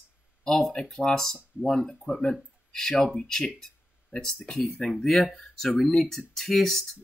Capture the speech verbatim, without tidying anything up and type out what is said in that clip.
of a class one equipment shall be checked. That's the key thing there. So we need to test.